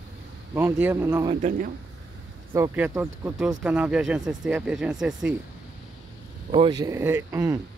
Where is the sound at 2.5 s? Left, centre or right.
Centre.